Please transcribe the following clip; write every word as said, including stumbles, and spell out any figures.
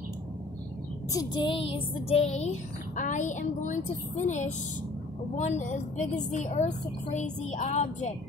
Today is the day I am going to finish one as big as the earth crazy object.